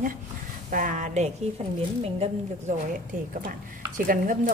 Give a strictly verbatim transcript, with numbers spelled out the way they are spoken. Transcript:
Và để khi phần miến mình ngâm được rồi ấy, thì các bạn chỉ cần ngâm.